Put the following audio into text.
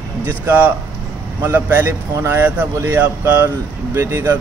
जिसका मतलब पहले फ़ोन आया था, बोले आपका बेटे का।